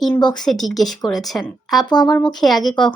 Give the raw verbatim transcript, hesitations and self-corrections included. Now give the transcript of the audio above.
ইনবক্সে জিজ্ঞেস করেছেন, আপু আমার মুখে আগে কখনো।